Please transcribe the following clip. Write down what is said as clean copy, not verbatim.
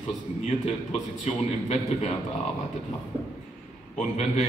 Position im Wettbewerb erarbeitet haben. Und wenn wir